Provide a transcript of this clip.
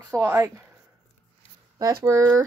Like that's where